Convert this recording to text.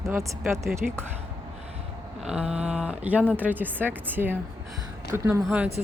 25-й рік. Я на третій секції. Тут намагаються.